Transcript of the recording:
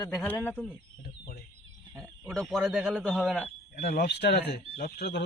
দেখালে না তুমি? এটা পরে। হ্যাঁ, ওটা পরে দেখালে তো হবে না। একটা লবস্টার আছে, লবস্টার।